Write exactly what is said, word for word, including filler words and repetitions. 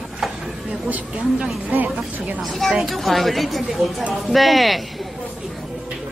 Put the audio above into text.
백오십 개 한정인데 딱 두 개 남았대. 다행이다. 네.